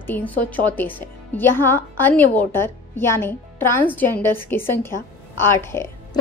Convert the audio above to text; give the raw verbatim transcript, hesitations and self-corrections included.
तीन सौ चौंतीस है। यहाँ अन्य वोटर यानी ट्रांसजेंडर्स की संख्या आठ है।